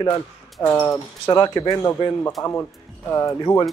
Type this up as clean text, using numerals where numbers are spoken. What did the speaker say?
خلال شراكة بيننا وبين مطعمهم اللي هو.